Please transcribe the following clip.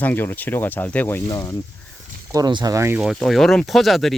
정상적으로 치료가 잘 되고 있는 그런 상황이고, 또 요런 포자들이.